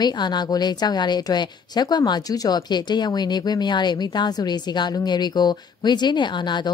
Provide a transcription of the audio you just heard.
မိန့်အာဏာကိုလည်းကြောက်ရတဲ့အတွက် ရပ်ကွက်မှာကျူးကျော်အဖြစ်တရားဝင်နေခွင့်မရတဲ့မိသားစုတွေဆီကလူငယ်တွေကိုငွေကြေးနဲ့အာဏာသုံး